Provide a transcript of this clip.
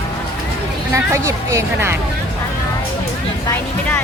อันนั้นเขาหยิบเองขนาด เห็นใบนี้ไม่ได้